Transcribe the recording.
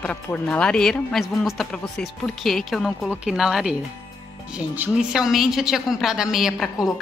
Pra pôr na lareira, mas vou mostrar pra vocês por que que eu não coloquei na lareira. Gente, inicialmente eu tinha comprado a meia pra colocar.